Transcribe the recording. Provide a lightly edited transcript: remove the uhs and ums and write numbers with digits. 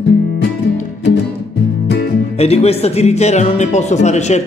E di questa tiritera non ne posso fare certo.